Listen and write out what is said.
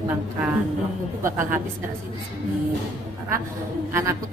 Mempertimbangkan waktuku bakal habis nggak sih di sini gitu. Karena anakku.